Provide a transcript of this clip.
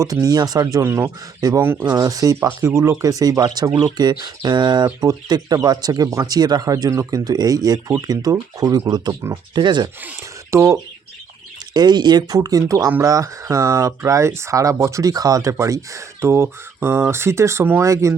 নিয়ে আসার জন্য এবং সেই পাখিগুলোকে, সেই বাচ্চাগুলোকে, প্রত্যেকটা বাচ্চাকে বাঁচিয়ে রাখার জন্য কিন্তু এই এগ ফুড কিন্তু খুবই গুরুত্বপূর্ণ, ঠিক আছে? তো এই এগ ফুড কিন্তু আমরা প্রায় সারা বছরই খাওয়াতে পারি। তো শীতের সময়ে কিন্তু।